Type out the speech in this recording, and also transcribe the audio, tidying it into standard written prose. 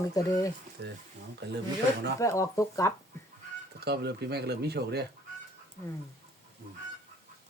นี่ก็เลย เออเอาก็เริ่มมีโชคแล้วเนาะ ไปออกตกกลับ แต่ก็เริ่มปีใหม่ก็เริ่มมีโชคเด้ อืม